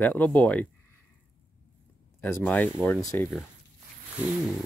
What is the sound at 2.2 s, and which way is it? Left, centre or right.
Speech, centre.